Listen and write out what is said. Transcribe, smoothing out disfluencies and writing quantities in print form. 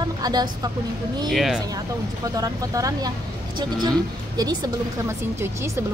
Ada suka kuning-kuning misalnya, atau kotoran-kotoran yang kecil-kecil. Jadi sebelum ke mesin cuci, sebelum